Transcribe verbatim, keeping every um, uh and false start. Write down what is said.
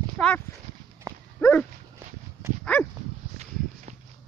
Ruff.